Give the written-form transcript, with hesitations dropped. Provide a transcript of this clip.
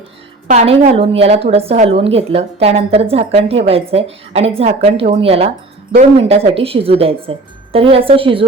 पाणी घालून याला थोडंसं हलवून घेतलं. त्यानंतर झाकण ठेवायचं आहे आणि झाकण ठेवून याला 2 मिनिटासाठी शिजू द्यायचं आहे. तर हे असं शिजू.